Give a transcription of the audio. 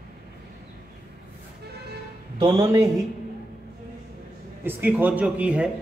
दोनों ने ही इसकी खोज जो की है।